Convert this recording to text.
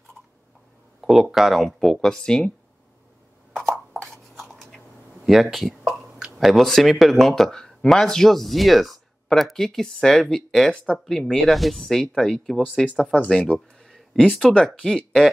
Colocar um pouco assim. E aqui. Aí você me pergunta, mas Josias, para que que serve esta primeira receita aí que você está fazendo? Isto daqui é